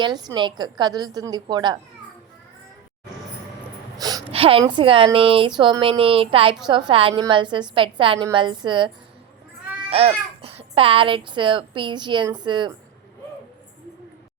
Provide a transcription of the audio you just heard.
Snake కదులుతుంది కూడా. Hence కానీ, so many types of animals, pets animals, parrots, pigeons.